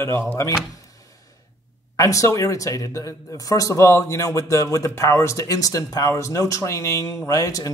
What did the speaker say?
At all. I mean, I'm so irritated. First of all, you know, with the powers, the instant powers, no training, right?